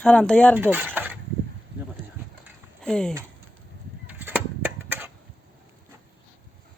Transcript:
Kalan da yarın doldur. Ne batacak? He.